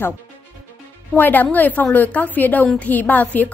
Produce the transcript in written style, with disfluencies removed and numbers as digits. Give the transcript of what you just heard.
Ngoài đám người Phong Lôi Các phía đông thì ba phía.